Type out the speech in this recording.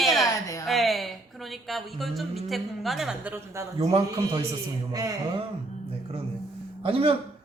놔야 돼요. 네. 그러니까 뭐 이걸 좀 밑에 공간을 만들어 준다든지. 요만큼 더 있었으면 요만큼. 네, 그러네. 아니면.